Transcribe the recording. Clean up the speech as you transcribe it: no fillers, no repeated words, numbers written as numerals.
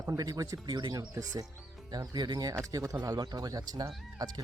এখন বেরিয়ে পড়েছি প্রি ওয়েডিংয়ের উদ্দেশ্যে। এখন প্রি ওয়েডিংয়ে আজকে কোথাও লালবাগ টালবাগ যাচ্ছি না, আজকে।